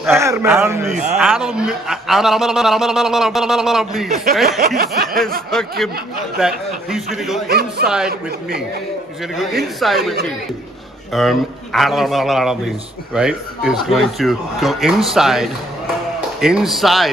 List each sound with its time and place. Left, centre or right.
0.0 s a man's voice: centre
4.6 s snicker: right
5.5 s a man's voice: centre
7.4 s a man's voice: right
7.8 s a man's voice: centre
9.6 s a man's voice: centre
11.1 s a man's voice: centre